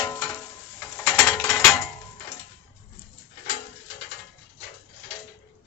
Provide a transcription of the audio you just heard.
(no speech)